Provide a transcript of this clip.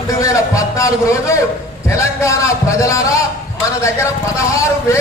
2014 రోజు తెలంగాణ ప్రజలారా, మన దగ్గర 16,000.